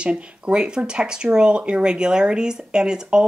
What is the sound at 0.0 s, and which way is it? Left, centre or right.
Speech, right.